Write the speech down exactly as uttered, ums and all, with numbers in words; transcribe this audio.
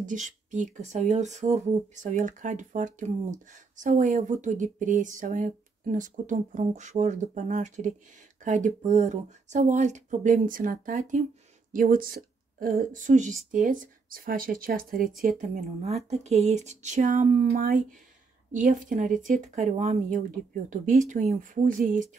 Despică sau el se rupe sau el cade foarte mult sau ai avut o depresie sau ai născut un pruncușor după naștere, cade părul sau alte probleme de sănătate, eu îți uh, sugestez să faci această rețetă minunată, că este cea mai ieftină rețetă care o am eu de pe YouTube. Este o infuzie, este